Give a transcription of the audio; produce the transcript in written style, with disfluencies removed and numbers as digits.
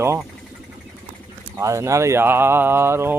அதனால் யாரும்.